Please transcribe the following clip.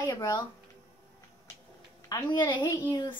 Hiya, bro. I'm gonna hit you.